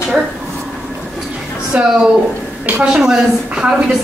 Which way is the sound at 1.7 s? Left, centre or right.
Centre.